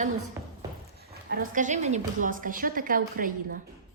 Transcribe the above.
Янусь, розкажи мені, будь ласка, що таке Україна?